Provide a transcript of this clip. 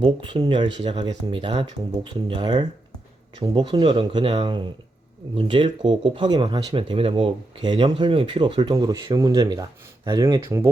중복순열 시작하겠습니다. 중복순열. 중복순열은 그냥 문제 읽고 곱하기만 하시면 됩니다. 뭐 개념 설명이 필요 없을 정도로 쉬운 문제입니다. 나중에 중복